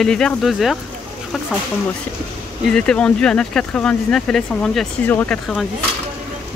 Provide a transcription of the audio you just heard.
Les verres doseurs, je crois que c'est en promo aussi. Ils étaient vendus à 9,99 € et là ils sont vendus à 6,90 €.